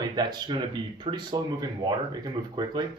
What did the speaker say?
That's going to be pretty slow moving water. It can move quickly.